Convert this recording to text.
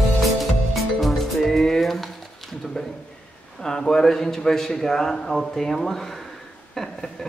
Namastê. Muito bem. Agora a gente vai chegar ao tema.